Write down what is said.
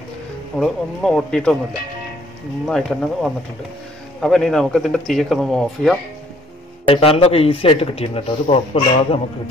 നമ്മൾ ഒന്നും ഓട്ടിയിട്ടൊന്നുമില്ല, നന്നായിട്ട് തന്നെ വന്നിട്ടുണ്ട്. അപ്പോൾ ഇനി നമുക്കിതിന്റെ തീയൊക്കെ ഒന്ന് ഓഫ് ചെയ്യാം. ഫ്രൈ പാനിലൊക്കെ ഈസി ആയിട്ട് കിട്ടിയിട്ടുണ്ട് കേട്ടോ, ഒരു കുഴപ്പമില്ലാതെ നമുക്ക്.